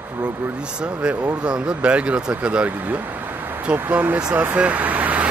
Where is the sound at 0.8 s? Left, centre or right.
Centre.